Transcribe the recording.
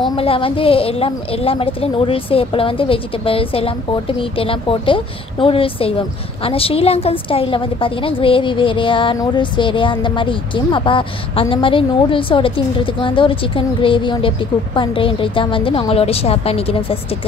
நார்மலாக வந்து எல்லா இடத்துலையும் நூடுல்ஸ் போல் வந்து வெஜிடபிள்ஸ் எல்லாம் போட்டு மீட் எல்லாம் போட்டு நூடுல்ஸ் செய்வோம். ஆனால் ஸ்ரீலங்கன் ஸ்டைலில் வந்து பார்த்திங்கன்னா கிரேவி வேறையா நூடுல்ஸ் வேறையா அந்த மாதிரி இருக்கும். அப்போ அந்த மாதிரி நூடுல்ஸோட தின்றதுக்கு வந்து ஒரு சிக்கன் கிரேவி ஒன்று எப்படி குக் பண்ணுறேன்றது தான் வந்து நான் உங்களோட ஷேர் பண்ணிக்கிறேன் ஃபஸ்ட்டுக்கு.